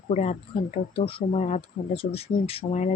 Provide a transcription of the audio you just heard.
করে আধ ঘন্টা তো সময়, আধ ঘন্টা 40 মিনিট সময় লাগে।